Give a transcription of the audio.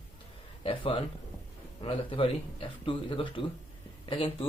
F1 আমরা লিখতে পারি F2 is to, এটা কিন্তু।